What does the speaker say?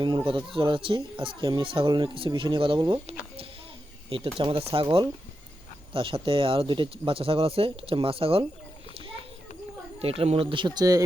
মূল কথাতে চলে যাচ্ছি। আজকে আমি ছাগলের কিছু বিষয় নিয়ে কথা বলবো। এটা হচ্ছে আমাদের ছাগল, তার সাথে আরও দুইটা বাচ্চা ছাগল আছে। এটা হচ্ছে মা ছাগল। তো এটার মূল উদ্দেশ্য হচ্ছে।